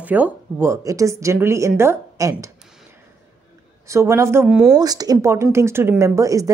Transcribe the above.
Your work. It is generally in the end. So one of the most important things to remember is that